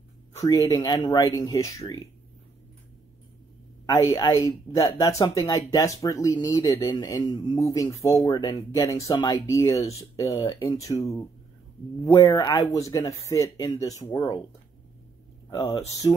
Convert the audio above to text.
Creating and writing history. That's something I desperately needed in moving forward and getting some ideas into where I was going to fit in this world. Soon.